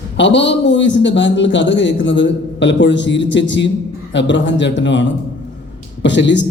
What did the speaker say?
അബാം മൂവീസിന്റെ ബാനറിൽ കഥ കേൾക്കുന്നത് പലപ്പോഴും ഷീലു ചേച്ചിയും അബ്രഹാം ചേട്ടനുമാണ്. പക്ഷെ ലിസ്.